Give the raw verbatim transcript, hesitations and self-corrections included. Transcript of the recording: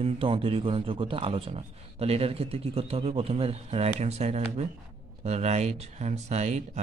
অন্তরীকরণ যোগ্যতা আলোচনা। তাহলে এটার ক্ষেত্রে কী করতে হবে? প্রথমে right hand side আসবে, right hand side.